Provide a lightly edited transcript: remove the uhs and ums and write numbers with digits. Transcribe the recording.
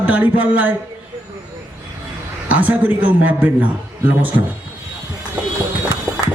দাঁড়িপাল্লায় আশা করি কেউ মাপবেন না। নমস্কার।